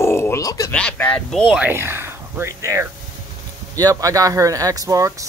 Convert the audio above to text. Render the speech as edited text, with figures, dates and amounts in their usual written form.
Oh, look at that bad boy right there. Yep, I got her an Xbox.